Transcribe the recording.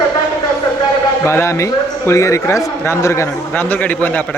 ಬಾದಾಮಿ, Kulageri cross, Ramdurg ನೋಡಿ. Ramdurg depot ಅಂತ.